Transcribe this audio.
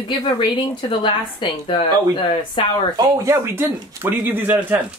Give a rating to the last thing, the sour thing. Oh yeah, we didn't. What do you give these out of 10?